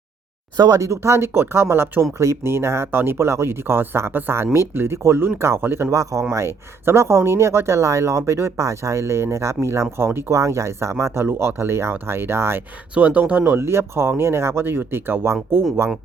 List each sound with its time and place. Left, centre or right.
0.5 s speech: right
5.9 s speech: right
12.9 s speech: centre
13.7 s speech: right